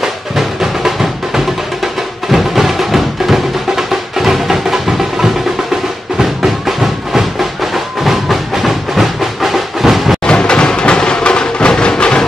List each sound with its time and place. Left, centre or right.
0.0 s music: centre
10.2 s music: left